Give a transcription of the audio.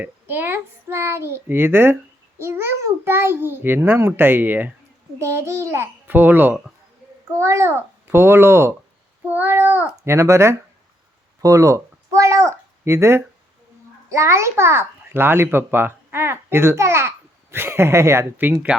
Dance மாதிரி. இது? இது முட்டாயி. என்ன மிட்டாயி? தெரியல. போலோ. கோலோ. போலோ. போலோ. என்ன பாரு, போலோ. போலோ. இது? லாலிபாப். லாலிபப்பா? ஆ. இது கலர். அது பிங்கா?